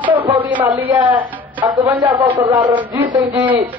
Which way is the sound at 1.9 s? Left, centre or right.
Centre.